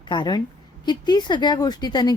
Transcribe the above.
कारण किती सगळ्या गोष्टी त्याने.